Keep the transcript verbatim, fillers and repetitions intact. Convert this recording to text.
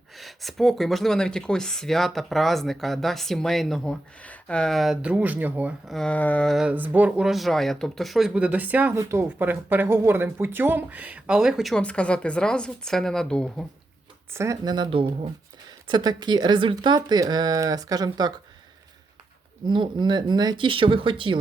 Спокій, можливо, навіть якогось свята, праздника, да, сімейного, е, дружнього, е, сбор урожая. Тобто щось буде досягнуто в пере- переговорним путём, але хочу вам сказати зразу, це ненадовго. Це ненадовго. Це такі результати, е, скажімо так, ну, не, не ті, що ви хотіли.